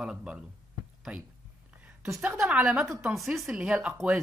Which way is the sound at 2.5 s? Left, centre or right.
Centre.